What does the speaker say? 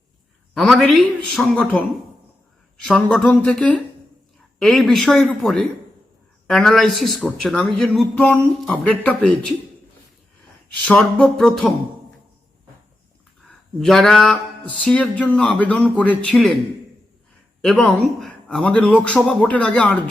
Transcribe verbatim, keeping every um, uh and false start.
আমাদেরই সংগঠন সংগঠন থেকে এই বিষয়ের উপরে অ্যানালাইসিস করছেন। আমি যে নূতন আপডেটটা পেয়েছি, সর্বপ্রথম যারা সি এর জন্য আবেদন করেছিলেন এবং আমাদের লোকসভা ভোটের আগে আট।